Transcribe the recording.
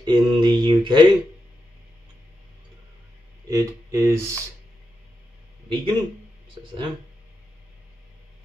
In the UK. It is vegan, says there.